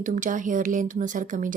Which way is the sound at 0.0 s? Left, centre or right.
Right.